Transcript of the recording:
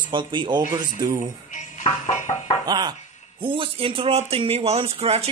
What we ogres do. Ah! Who is interrupting me while I'm scratching?